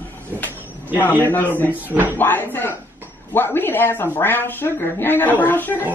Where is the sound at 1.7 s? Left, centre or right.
Right.